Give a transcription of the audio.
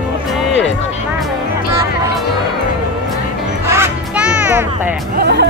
สิ กล้องแตก